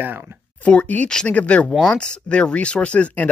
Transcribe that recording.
Down. For each, think of their wants, their resources, and